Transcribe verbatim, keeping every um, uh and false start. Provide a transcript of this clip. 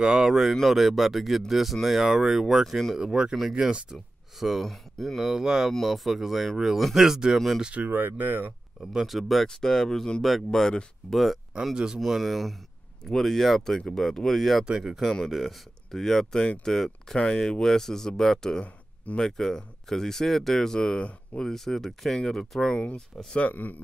I already know they about to get this, and they already working working against them. So, you know, a lot of motherfuckers ain't real in this damn industry right now. A bunch of backstabbers and backbiters. But I'm just wondering, what do y'all think about it? What do y'all think of come of this? Do y'all think that Kanye West is about to make a... Because he said there's a, what he said, the king of the thrones or something.